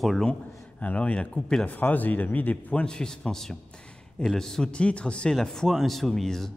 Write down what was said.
Trop long, alors il a coupé la phrase et il a mis des points de suspension. Et le sous-titre, c'est La foi insoumise.